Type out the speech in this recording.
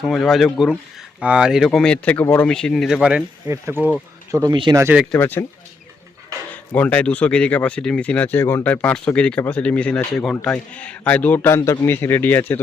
সঙ্গে যোগাযোগ করুন। আর এরকম এর থেকে বড় মেশিন নিতে পারেন, এর থেকেও ছোটো মেশিন আছে দেখতে পাচ্ছেন। ঘন্টায় 200 কেজি ক্যাপাসিটির মেশিন আছে, ঘন্টায় 500 কেজি ক্যাপাসিটির মেশিন আছে, ঘন্টায় আর 2 টন তক মেশিন রেডি আছে। তো।